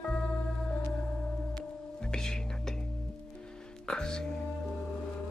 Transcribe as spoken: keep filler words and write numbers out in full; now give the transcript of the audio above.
Avvicinati. Così.